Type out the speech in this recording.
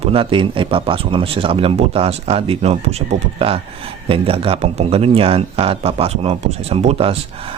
Po natin ay papasok naman siya sa kabilang butas at dito naman po siya pupunta. Then gagapang pong ganun yan at papasok naman po sa isang butas.